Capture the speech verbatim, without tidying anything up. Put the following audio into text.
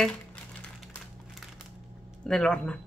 Del horno.